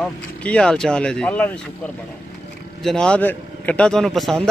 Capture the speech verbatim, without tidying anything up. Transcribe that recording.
کی حال چال ہے جی؟ اللہ دا شکر بڑا۔ جناب، کٹا تہانوں پسند؟